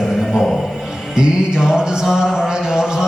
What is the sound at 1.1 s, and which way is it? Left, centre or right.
Mantra, centre.